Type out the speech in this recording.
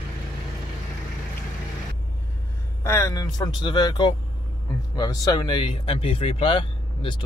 And in front of the vehicle, we have a Sony MP3 player. This